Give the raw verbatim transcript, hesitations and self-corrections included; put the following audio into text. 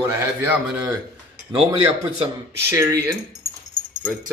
What I have here, I'm gonna, normally I put some sherry in, but